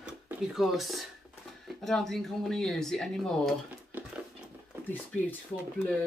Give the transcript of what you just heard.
because I don't think I'm going to use it anymore. This beautiful blue.